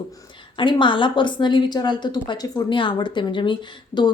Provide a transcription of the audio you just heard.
आणि मला पर्सनली विचाराल तर तुपाची फोडणी आवडते, म्हणजे मी 2